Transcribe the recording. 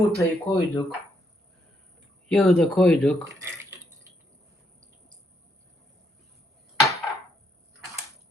Yumurtayı koyduk. Yağı da koyduk.